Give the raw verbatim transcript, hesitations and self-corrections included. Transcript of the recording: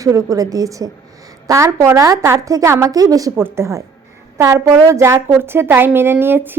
শুরু করে দিয়েছে। তার পড়া তার থেকে আমাকেই বেশি পড়তে হয়। তারপরও যা করছে তাই মেনে নিয়েছি।